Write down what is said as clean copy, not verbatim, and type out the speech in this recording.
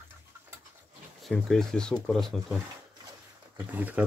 Свинка, если супоросно, то аппетит.